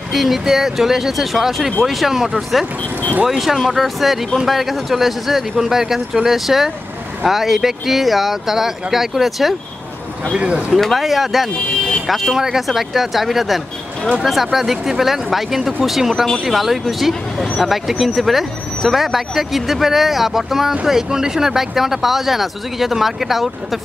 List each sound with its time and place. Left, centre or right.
0.1 s speech: centre
2.8 s speech: left
3.3 s speech: centre
10.3 s speech: right
10.7 s speech: centre